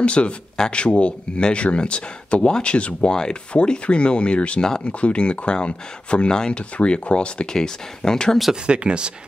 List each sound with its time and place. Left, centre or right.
0.0 s speech: left
7.5 s speech: centre
8.6 s speech: right